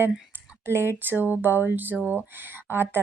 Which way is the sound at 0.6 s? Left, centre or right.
Right.